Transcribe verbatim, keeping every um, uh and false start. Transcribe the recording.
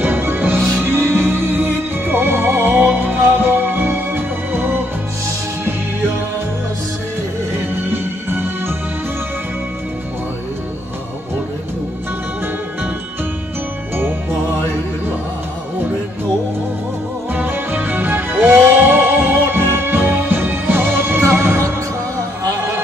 きっとなろうよ幸せに。お前は俺の、お前は俺の、俺の宝。